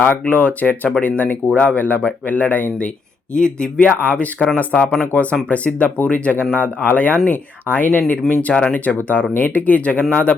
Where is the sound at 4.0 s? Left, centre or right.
Left.